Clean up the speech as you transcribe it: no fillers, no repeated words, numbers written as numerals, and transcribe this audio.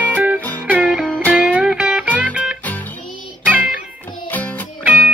We can stick.